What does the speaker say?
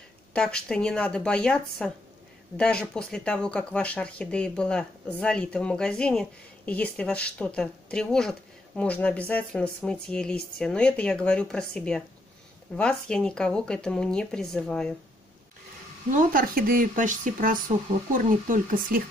Так что не надо бояться, даже после того, как ваша орхидея была залита в магазине, и если вас что-то тревожит, можно обязательно смыть ей листья. Но это я говорю про себя. Вас я никого к этому не призываю. Ну вот орхидея почти просохла, корни только слегка.